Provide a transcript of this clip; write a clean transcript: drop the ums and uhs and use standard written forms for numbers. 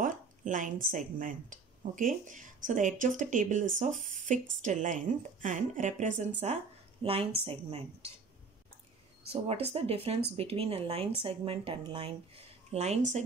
Line segment. Okay, so the edge of the table is of fixed length and represents a line segment. So what is the difference between a line segment and line? Line segment